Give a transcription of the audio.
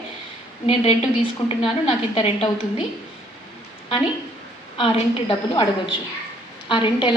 నేను రెంట్ తీసుకుంటున్నాను, నాకు ఇంత రెంట్ అవుతుంది అని ఆ రెంట్ డబ్బులు అడగొచ్చు. ఆ రెంట్ ఎలా